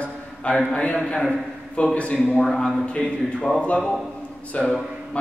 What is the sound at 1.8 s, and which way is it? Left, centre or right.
A man's voice, left.